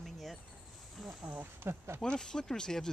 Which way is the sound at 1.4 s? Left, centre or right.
Right.